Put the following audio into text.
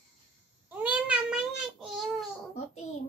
Ini namanya Timmy. Oh, Timmy.